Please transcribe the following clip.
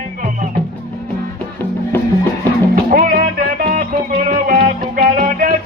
Ngoma. Kulonde makungulu wa kukalonde.